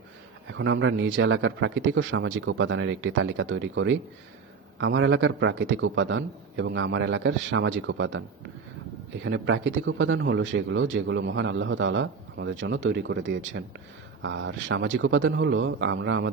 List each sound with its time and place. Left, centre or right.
0.5 s a man's voice: right
9.2 s a man's voice: right